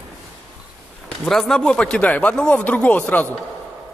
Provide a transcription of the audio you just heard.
В разнобой покидай, в одного, в другого сразу.